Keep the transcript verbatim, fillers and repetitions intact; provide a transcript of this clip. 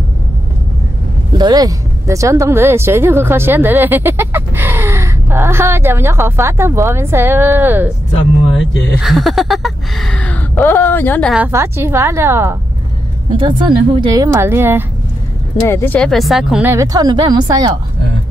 Đấy đây, để cho đông đấy,水就khó xén đấy đây. À, giờ mình nhớ khó phát ta bỏ mình sẽ. Sao mà chị? Ô, nhớ là phát chi phát rồi. Mình tôi cho nó hú vậy mà liền. Nè, đi chơi phải xa không này, phải thâu nó bé muốn sao vậy?